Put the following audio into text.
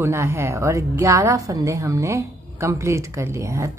बुना है और 11 फंदे हमने कंप्लीट कर लिए हैं।